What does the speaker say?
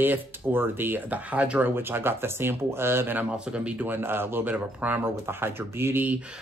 Lift or the Hydra, which I got the sample of, and I'm also going to be doing a little bit of a primer with the Hydra Beauty.